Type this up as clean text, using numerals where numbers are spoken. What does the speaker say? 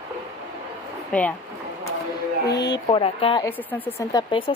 Vean. Y por acá, este está en 60 pesos.